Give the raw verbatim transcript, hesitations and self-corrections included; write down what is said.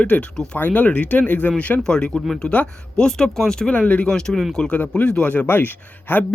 To final written examination for recruitment to the post of constable and lady constable in Kolkata Police দু হাজার বাইশ have.